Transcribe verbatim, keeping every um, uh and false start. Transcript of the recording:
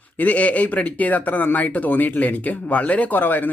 ഇത് A I predict ചെയ്ത് അത്ര നന്നായിട്ട് തോന്നിയിട്ടില്ല എനിക്ക്. വളരെ കുറവായിരുന്നു.